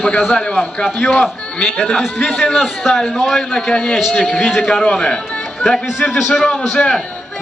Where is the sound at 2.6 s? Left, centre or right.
Centre.